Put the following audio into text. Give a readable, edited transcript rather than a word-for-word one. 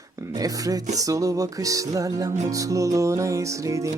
Nefret dolu bakışlarla mutluluğunu izledin.